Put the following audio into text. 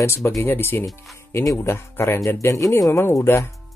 Sebagainya di sini. Ini udah keren dan ini memang udah.